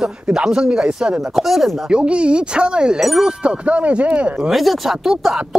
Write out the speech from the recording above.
남성미가 있어야 된다. 커야 된다. 여기 이 차는 렐로스터, 그 다음에 이제 외제차 뚜따.